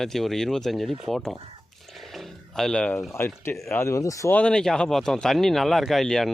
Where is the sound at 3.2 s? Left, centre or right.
Left.